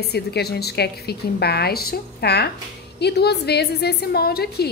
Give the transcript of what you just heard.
Tecido que a gente quer que fique embaixo, tá? E duas vezes esse molde aqui.